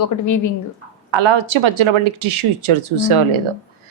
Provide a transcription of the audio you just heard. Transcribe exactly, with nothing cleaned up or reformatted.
ఒకటి వీవింగ్. అలా వచ్చి మధ్యలో మళ్ళీ టిష్యూ ఇచ్చాడు, చూసావో లేదో.